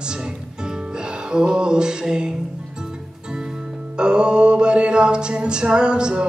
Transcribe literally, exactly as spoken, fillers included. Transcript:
Sing the whole thing. Oh, but it oftentimes.